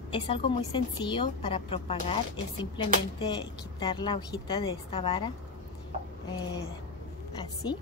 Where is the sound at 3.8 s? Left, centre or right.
Centre.